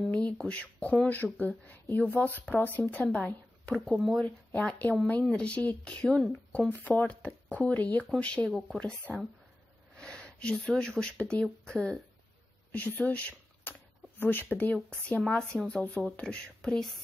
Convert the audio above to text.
Amigos, cônjuge e o vosso próximo também, porque o amor é uma energia que une, conforta, cura e aconchega o coração. Jesus vos pediu que se amassem uns aos outros. Por isso,